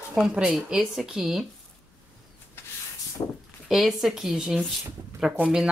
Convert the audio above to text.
Comprei esse aqui. Esse aqui, gente, pra combinar.